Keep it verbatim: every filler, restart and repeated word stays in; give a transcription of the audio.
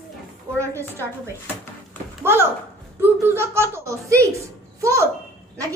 Oral test start হবে। বলো, two two যা কত? সিক্স, ফোর নাকি?